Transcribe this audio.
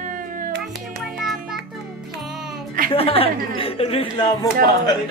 Kasi wala pa tong pen. Reklamo pa.